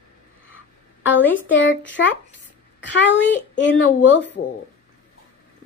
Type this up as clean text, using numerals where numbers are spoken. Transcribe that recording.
Alistair traps Kylie in a whirlpool.